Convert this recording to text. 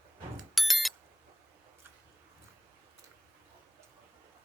(no speech)